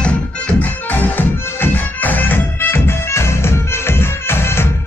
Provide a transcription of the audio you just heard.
(no speech)